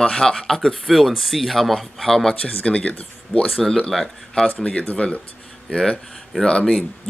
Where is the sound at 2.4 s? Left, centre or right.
Left.